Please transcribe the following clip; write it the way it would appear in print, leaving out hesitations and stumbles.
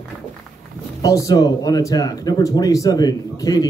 Also on attack, number 27, Katie.